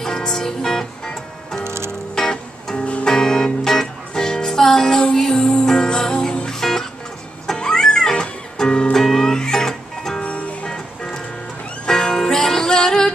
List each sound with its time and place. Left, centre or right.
0.0 s music: centre
2.8 s music: left
3.1 s music: centre
11.9 s music: centre